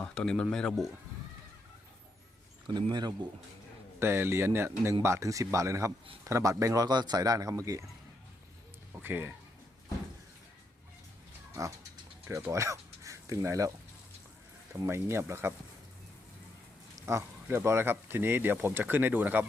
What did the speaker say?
ตรงนี้มันไม่ระบุ ตรงนี้ไม่ระบุ แต่เหรียญเนี่ย1 บาทถึง10 บาทเลยนะครับ ธนบัตรแบงค์ร้อยก็ใส่ได้นะครับเมื่อกี้ โอเค เอาเรียบร้อยแล้ว ถึงไหนแล้ว ทำไมเงียบแล้วครับ เอาเรียบร้อยแล้วครับ ทีนี้เดี๋ยวผมจะขึ้นให้ดูนะครับ